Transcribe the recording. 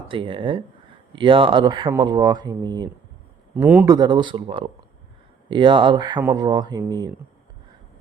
வார்த்தையை யா அர்ஹமர் ராஹிமீன் 3 தடவை சொல்வாரோ. யா அர்ஹமர் ராஹிமீன்.